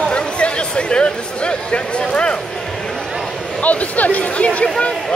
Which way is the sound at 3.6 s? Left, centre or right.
Left.